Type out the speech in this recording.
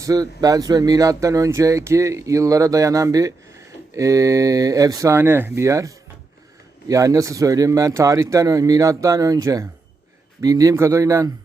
Ben söyleyeyim, milattan önceki yıllara dayanan bir efsane bir yer. Yani nasıl söyleyeyim ben, tarihten milattan önce bildiğim kadarıyla.